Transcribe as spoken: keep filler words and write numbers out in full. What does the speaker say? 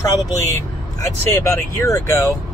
Probably, I'd say about a year ago.